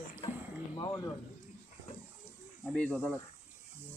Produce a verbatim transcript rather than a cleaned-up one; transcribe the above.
આ બે તો તલક.